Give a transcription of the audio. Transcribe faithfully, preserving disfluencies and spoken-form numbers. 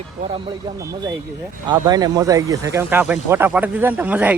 પોરા મળી ગયા, અમને મજા આવી ગઈ છે. આ ભાઈને મજા આવી ગઈ છે, કેમ કે આ ભાઈને ફોટા પાડી દીધા ને તો મજા આવી.